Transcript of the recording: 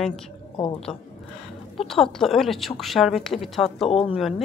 Renk oldu. Bu tatlı öyle çok şerbetli bir tatlı olmuyor. Ne